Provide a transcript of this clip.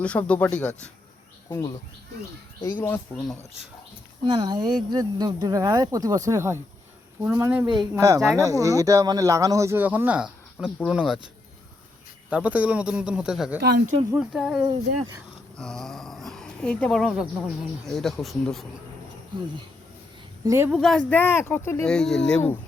এগুলো সব দোপাটি গাছ। কোনগুলো? এইগুলো অনেক পুরনো গাছ। না না, এইগুলো প্রতি বছরে হয় পুরনো, মানে হ্যাঁ, মানে এটা মানে লাগানো হয়েছিল যখন না, অনেক পুরনো গাছ, তারপর থেকে এগুলো নতুন নতুন হতে থাকে। কাঞ্চন ফুলটা দেখ, এইটা বড় যত্ন করে ভালো। এইটা খুব সুন্দর ফুল। লেবু গাছ দেখ কত লেবু। এই যে লেবু।